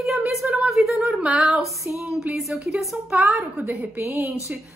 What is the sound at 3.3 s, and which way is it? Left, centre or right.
A woman's voice, right.